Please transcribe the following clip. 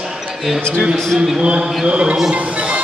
In 3, 2, 1, go.